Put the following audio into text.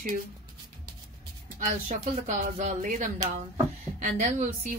I'll shuffle the cards, I'll lay them down, and then we'll see.